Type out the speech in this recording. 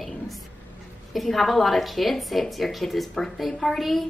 If you have a lot of kids, say it's your kids' birthday party,